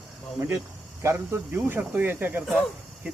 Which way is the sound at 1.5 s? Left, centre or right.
Right.